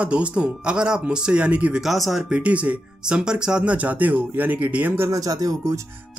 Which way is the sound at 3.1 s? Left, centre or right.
Right.